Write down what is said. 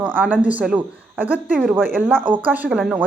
ಆನಂದಿಸಲು ಅಗತ್ಯವಿರುವ ಎಲ್ಲ ಅವಕಾಶಗಳನ್ನು.